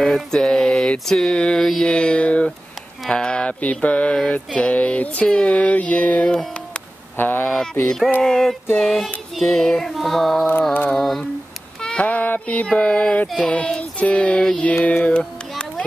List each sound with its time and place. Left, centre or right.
0.0 s mantra: centre
7.2 s speech: left
8.1 s music: centre
9.3 s mantra: centre
9.9 s music: centre
11.8 s a sound: centre
12.6 s mantra: centre
14.9 s music: centre